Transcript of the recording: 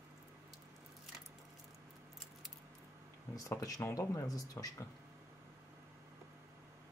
Достаточно удобная застежка.